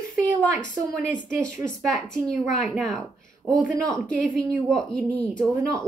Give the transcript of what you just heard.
Feel like someone is disrespecting you right now, or they're not giving you what you need, or they're not